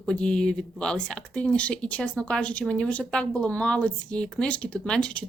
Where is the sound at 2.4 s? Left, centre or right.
Left.